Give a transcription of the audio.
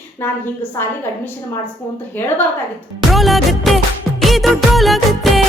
ನಾನು ಹಿಂಗೆ ಸಾಲಿಗೆ ಅಡ್ಮಿಷನ್ ಮಾಡಿಸ್ಕೊ ಅಂತ ಹೇಳಬಾರ್ದಾಗಿತ್ತು. ಟ್ರೋಲ್ ಆಗುತ್ತೆ, ಇದು ಟ್ರೋಲ್ ಆಗುತ್ತೆ.